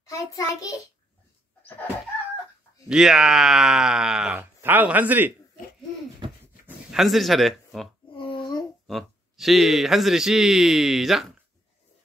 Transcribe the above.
발차기. 이야. 다음 한슬이. 한슬이 차례. 한슬이 시작.